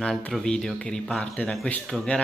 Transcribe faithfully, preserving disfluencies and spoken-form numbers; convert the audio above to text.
Un altro video che riparte da questo garage.